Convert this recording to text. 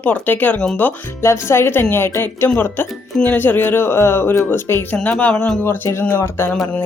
പുറത്തേക്ക് ഇറങ്ങുമ്പോൾ ലെഫ്റ്റ് സൈഡിൽ തന്നെയായിട്ട് ഏറ്റവും പുറത്ത് ഇങ്ങനെ ചെറിയൊരു ഒരു സ്പേസ് ഉണ്ട്. അപ്പോൾ അവിടെ നമുക്ക് കുറച്ച് നേരം വർത്തമാനം പറഞ്ഞ്.